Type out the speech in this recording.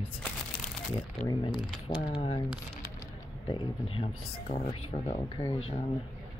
You get 3 mini flags. They even have scarves for the occasion.